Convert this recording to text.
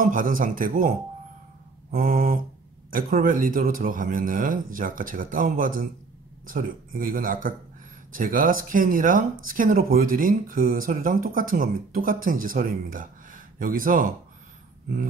받은 상태고 Acrobat Reader로 들어가면은 이제 아까 제가 다운받은 서류, 이건 아까 제가 스캔으로 보여드린 그 서류랑 똑같은 겁니다. 똑같은 이제 서류입니다. 여기서.